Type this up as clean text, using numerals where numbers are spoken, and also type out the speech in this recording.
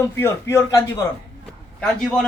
Pure pure Kanjivaram, Kanjivaram.